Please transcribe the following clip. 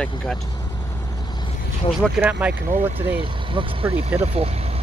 I can cut. I was looking at my canola today. It looks pretty pitiful.